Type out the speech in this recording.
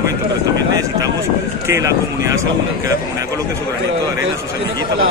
Pero también necesitamos que la comunidad se una, que la comunidad coloque su granito de arena, su semillita.